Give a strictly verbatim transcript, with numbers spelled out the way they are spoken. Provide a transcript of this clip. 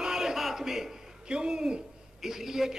हमारे हाथ में। क्यों? इसलिए कि।